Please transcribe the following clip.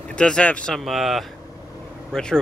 It does have some retro